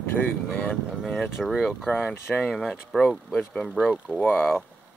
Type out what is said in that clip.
Too, man. I mean, it's a real crying shame that's broke, but it's been broke a while.